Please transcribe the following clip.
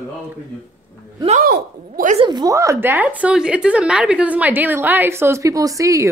No, it's a vlog, Dad. So it doesn't matter because it's my daily life. So as people see you.